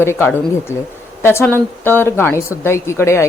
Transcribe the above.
काढून घेतले. त्याच्यानंतर गाणीसुद्धा एकीकडे.